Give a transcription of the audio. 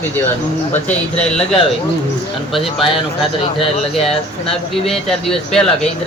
દેવાનું, પછી ઇથરાઇલ લગાવે અને પછી પાયાનું ખાતર ઇથરાઇલ લગાવ્યા ના 2-4 દિવસ પહેલા કે.